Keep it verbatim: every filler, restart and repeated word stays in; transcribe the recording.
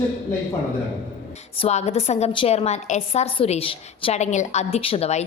ലൈഫാണ് അതിനകത്ത്. സ്വാഗത സംഘം chairman S R Suresh ചടങ്ങിൽ അധ്യക്ഷത വഹിച്ചു.